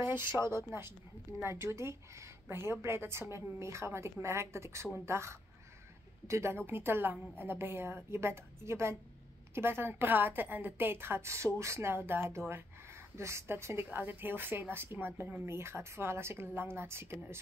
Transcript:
Shout-out naar Judy. Ik ben heel blij dat ze met me meegaat, want ik merk dat ik zo'n dag duurt dan ook niet te lang. En dan ben je bent aan het praten en de tijd gaat zo snel daardoor. Dus dat vind ik altijd heel fijn als iemand met me meegaat. Vooral als ik lang naar het ziekenhuis.